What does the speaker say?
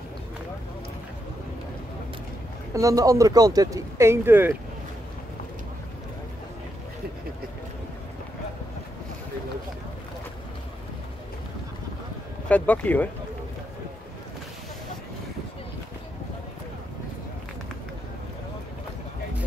En aan de andere kant heeft hij één deur. Vet bakje hoor.